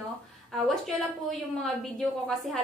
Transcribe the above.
Watch nyo lang po yung mga video ko kasi.